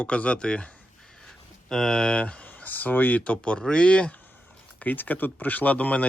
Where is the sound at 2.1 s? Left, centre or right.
Left.